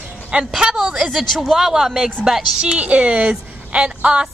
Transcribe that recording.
And Pebbles is a Chihuahua mix, but she is an awesome